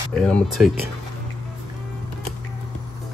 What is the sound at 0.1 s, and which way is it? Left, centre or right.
Speech, centre.